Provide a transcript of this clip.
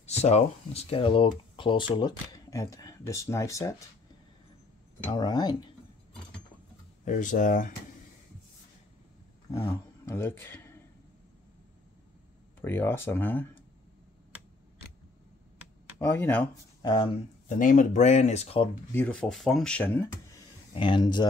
So let's get a little closer look at this knife set. All right, there's a, oh, look, pretty awesome, huh? Well, you know, the name of the brand is called Beautiful Function, and